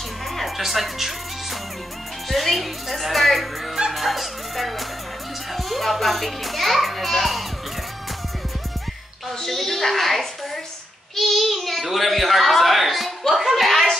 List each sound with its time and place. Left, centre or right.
0.4 s music: centre
2.2 s a child's voice: centre
9.4 s a child's voice: centre